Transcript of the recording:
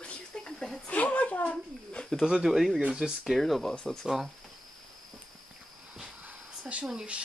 What do you think a bat's gonna Oh my god. do to you? It doesn't do anything, it's just scared of us, that's all. Especially when you.